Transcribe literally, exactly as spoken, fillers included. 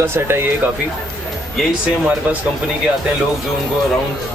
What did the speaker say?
का सेट है ये काफ़ी। यही सेम हमारे पास कंपनी के आते हैं लोग जो उनको अराउंड।